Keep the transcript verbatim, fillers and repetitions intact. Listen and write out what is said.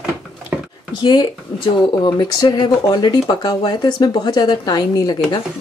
ये जो मिक्सचर है वो ऑलरेडी पका हुआ है, तो इसमें बहुत ज़्यादा टाइम नहीं लगेगा।